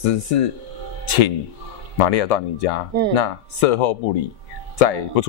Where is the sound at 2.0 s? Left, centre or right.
Left.